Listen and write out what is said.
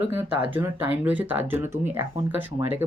কিন্তু তার জন্য টাইম রয়েছে, তার জন্য তুমি এখনকার সময়টাকে।